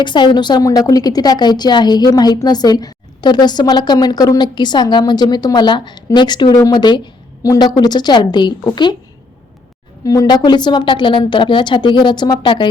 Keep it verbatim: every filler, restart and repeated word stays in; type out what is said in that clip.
साईजनुसार मुंडाखोली किती टाकायची आहे हे माहीत नसेल तर तसं मला कमेंट करून नक्की सांगा, म्हणजे मी तुम्हाला नेक्स्ट व्हिडिओमध्ये मुंडाखोलीचं चार्ट देईल. ओके, मुंडाखोलीचं माप टाकल्यानंतर आपल्याला छाती घेराचं माप टाकायचं.